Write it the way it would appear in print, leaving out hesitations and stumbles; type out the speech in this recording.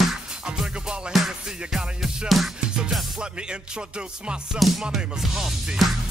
I drink a bottle of Hennessy you got on your shelf. So just let me introduce myself. My name is Humpty.